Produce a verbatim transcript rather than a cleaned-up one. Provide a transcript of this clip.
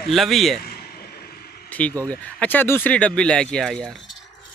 लवी है, ठीक हो गया। अच्छा, दूसरी डब्बी लेके आ यार।